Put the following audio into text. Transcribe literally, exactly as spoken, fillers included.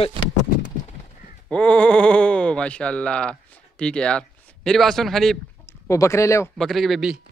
ओ माशाल्लाह, ठीक है यार। मेरी बात सुन हनीफ, वो बकरे ले, बकरे की बेबी।